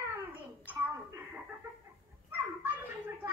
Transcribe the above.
Mom didn't tell me.